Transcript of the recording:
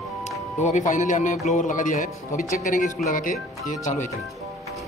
तो अभी फाइनली हमने ब्लोअर लगा दिया है। तो अभी चेक करेंगे इसको लगा के कि ये चालू है कि नहीं।